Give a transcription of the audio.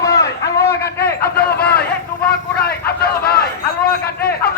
হালুয়াঘাটে আফজাল ভাই, ডুবাকুড়াই আফজাল ভাই, হালুয়াঘাটে।